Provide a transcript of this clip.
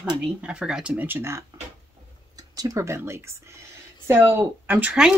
Honey. I forgot to mention that, to prevent leaks. So I'm trying